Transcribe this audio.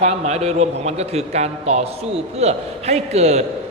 ความหมายโดยรวมของมันก็คือการต่อสู้เพื่อให้เกิด